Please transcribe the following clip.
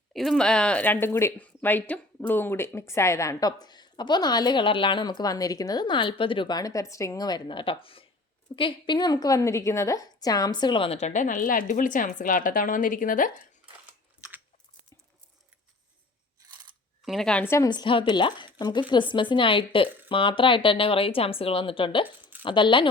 ഇതും രണ്ടും കൂടി വൈറ്റും ബ്ലൂവും കൂടി മിക്സ് ആയതാണ് കേട്ടോ. അപ്പോൾ 4 കളറിലാണ് നമുക്ക് വന്നിരിക്കുന്നത്. 40 രൂപയാണ് പെർ സ്ട്രിങ് വരുന്നത് കേട്ടോ. ഓക്കെ, പിന്നെ നമുക്ക് വന്നിരിക്കുന്നത് ചാംസുകൾ വന്നിട്ടുണ്ട്. നല്ല അടിപൊളി ചാംസുകളാട്ടോ തവണ വന്നിരിക്കുന്നത്. ഇങ്ങനെ കാണിച്ചാൽ മനസ്സിലാവത്തില്ല. നമുക്ക് ക്രിസ്മസിനായിട്ട് മാത്രമായിട്ട് തന്നെ കുറേ ചാംസുകൾ വന്നിട്ടുണ്ട്. അതല്ല.